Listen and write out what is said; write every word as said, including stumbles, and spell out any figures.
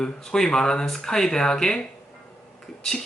소위 말하는 스카이 대학의 그 치킨.